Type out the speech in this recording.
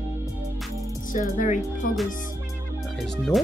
It's very poggers. That is